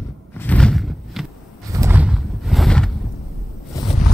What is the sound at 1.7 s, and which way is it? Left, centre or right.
Horse, centre.